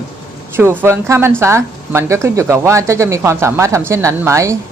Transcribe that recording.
ชูเฟิงฆ่ามันซะ มันก็ขึ้นอยู่กับว่าเจ้าจะมีความสามารถทำเช่นนั้นไหม